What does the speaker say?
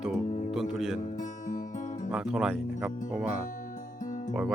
โตของต้นทุเรียน มากเท่าไหร่นะครับ เพราะว่า ปล่อยไว้